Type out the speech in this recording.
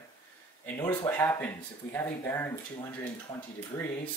And notice what happens if we have a bearing of 220 degrees.